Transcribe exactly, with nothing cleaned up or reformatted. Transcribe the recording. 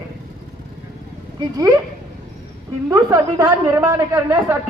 की जी हिंदू संविधान निर्माण करण्यासाठी.